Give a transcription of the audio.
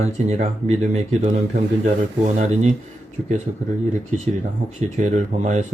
할지니라. 믿음의 기도는 병든 자를 구원하리니 주께서 그를 일으키시리라. 혹시 죄를 범하였을